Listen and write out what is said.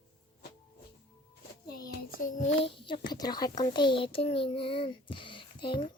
네, 예진이 이렇게 들어갈 건데 예진이는 네,